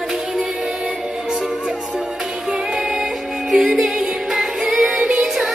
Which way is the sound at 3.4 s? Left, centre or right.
Centre.